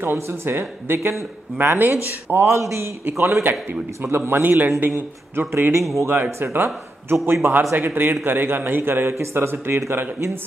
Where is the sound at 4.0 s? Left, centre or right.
Right.